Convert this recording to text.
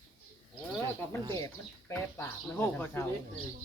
เออ กับมันแบบมันแปรปาก มันโหกว่าชีวิต